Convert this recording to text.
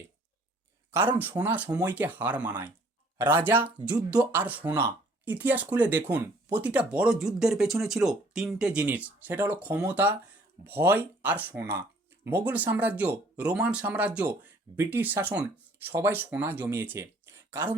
কারণ সোনা সময়কে হার মানায়। রাজা, যুদ্ধ আর সোনা। ইতিহাস খুলে দেখুন, প্রতিটা বড় যুদ্ধের পেছনে ছিল তিনটে জিনিস, সেটা হলো ক্ষমতা, ভয় আর সোনা। মোগল সাম্রাজ্য, রোমান সাম্রাজ্য, ব্রিটিশ শাসন, সবাই সোনা জমিয়েছে। কারণ।